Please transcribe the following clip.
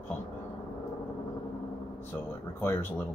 pump. So it requires a little